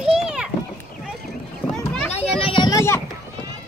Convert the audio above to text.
Not yet, not yet, not yet.